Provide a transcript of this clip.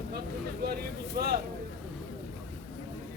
Tatlımız var, iyimiz var.